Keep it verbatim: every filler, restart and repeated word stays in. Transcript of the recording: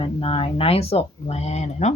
nine nine of one တဲ့နော်။